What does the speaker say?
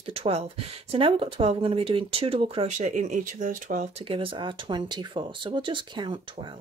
The 12. So now we've got 12, we're going to be doing 2 double crochet in each of those 12 to give us our 24. So we'll just count 12.